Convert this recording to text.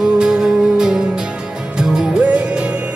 The way.